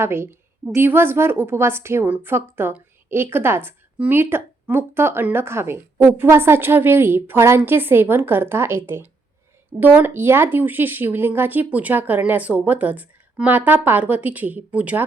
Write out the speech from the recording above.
दिवसभर उपवास ठेवून फक्त एकदाच मीठ मुक्त अन्न खावे. उपवासाच्या वेळी फळांचे सेवन करता येते. 2. या दिवशी शिवलिंगाची पूजा करण्यासोबतच माता पार्वतीची पूजा.